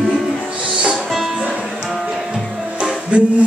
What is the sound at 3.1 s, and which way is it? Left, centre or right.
Music, right.